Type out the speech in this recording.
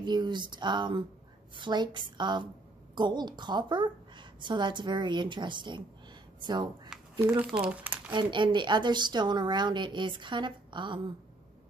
Used flakes of gold copper, so that's very interesting. So beautiful. And the other stone around it is kind of